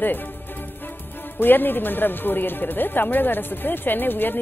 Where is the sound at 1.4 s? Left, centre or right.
Left.